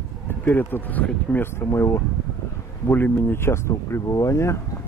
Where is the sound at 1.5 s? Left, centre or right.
Left.